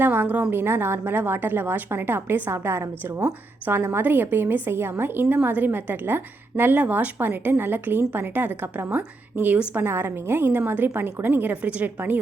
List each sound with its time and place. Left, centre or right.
0.0 s a woman's voice: right
3.8 s a woman's voice: right